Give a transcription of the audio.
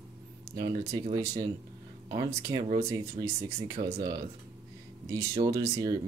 Now in articulation, arms can't rotate 360 because the shoulders here